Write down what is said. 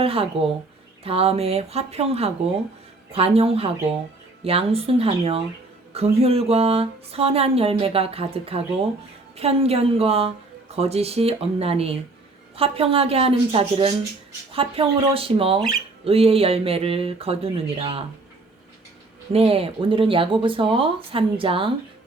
하고 다음에 화평하고 관용하고 양순하며 긍휼과 선한 열매가 가득하고 편견과 거짓이 없나니 화평하게 하는 자들은 화평으로 심어 의의 열매를 거두느니라. 네, 오늘은 야고보서 3장.